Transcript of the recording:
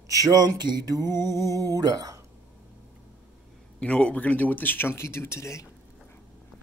Chunky dude. You know what we're going to do with this chunky dude today?